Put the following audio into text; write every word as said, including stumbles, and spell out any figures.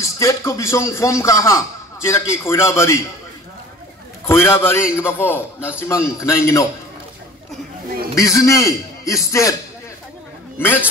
State ko bisong form kaha jeraki Khoirabari Khoirabari ingbako nasimang knaingino Bijni state match.